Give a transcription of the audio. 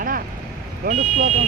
అಣ್ಣ, రెండు శ్లోకం.